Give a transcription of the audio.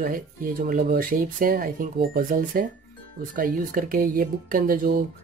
है ये जो मतलब शेप्स हैं, I think वो पजल्स हैं, उसका यूज़ करके ये बुक के अंदर जो